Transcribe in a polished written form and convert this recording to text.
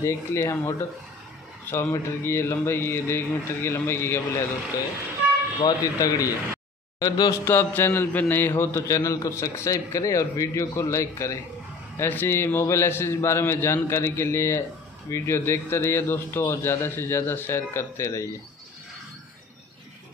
देख लिए हम मोटर 100 मीटर की ये लंबाई की, 1 मीटर की लंबाई की केबल है दोस्तों, ये बहुत ही तगड़ी है। अगर दोस्तों आप चैनल पर नए हो तो चैनल को सब्सक्राइब करें और वीडियो को लाइक करें। ऐसी मोबाइल एसेसरीज बारे में जानकारी के लिए वीडियो देखते रहिए दोस्तों और ज़्यादा से ज़्यादा शेयर करते रहिए।